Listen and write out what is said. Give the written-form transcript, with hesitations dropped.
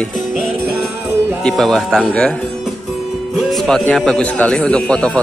Di bawah tangga. Spotnya bagus sekali untuk foto-foto.